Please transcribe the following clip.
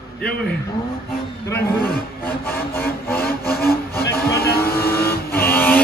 Yewe driver.